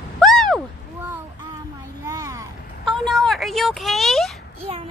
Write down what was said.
Woo! Whoa, my leg. Oh no, are you okay? Yeah.